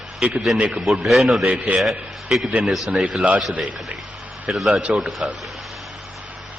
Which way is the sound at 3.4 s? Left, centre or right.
Centre.